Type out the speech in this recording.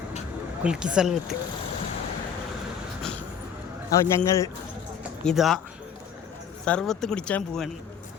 കുൽക്കി സർബത്ത്. അപ്പോൾ ഞങ്ങൾ ഇതാ സർബത്ത് കുടിച്ചാൻ പോവാണ്.